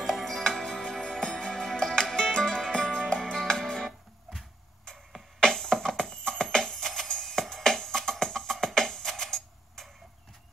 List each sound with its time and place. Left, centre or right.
0.0 s music: centre
4.3 s a sound: centre
5.4 s music: centre